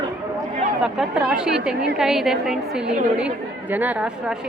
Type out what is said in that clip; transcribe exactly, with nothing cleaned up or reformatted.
ಸಖತ್ ರಾಶಿ ತೆಂಗಿನಕಾಯಿ ಇದೆ ಫ್ರೆಂಡ್ಸ್ ಇಲ್ಲಿ ನೋಡಿ, ಜನ ರಾಶಿ ರಾಶಿ.